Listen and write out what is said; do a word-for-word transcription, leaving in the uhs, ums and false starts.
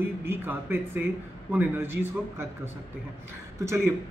भी कारपेट से उन एनर्जीज को कट कर सकते हैं। तो चलिए।